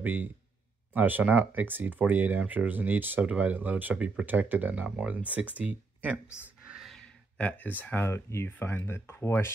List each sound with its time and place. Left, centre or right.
0.0 s speech: right
7.3 s speech: left
8.1 s speech: left
8.5 s speech: left